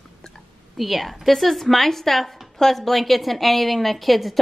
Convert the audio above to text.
Yeah, this is my stuff plus blankets and anything that kids